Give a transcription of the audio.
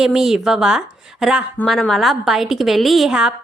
ఏమీ ఇవ్వవా? రా, మనం అలా బయటికి వెళ్ళి.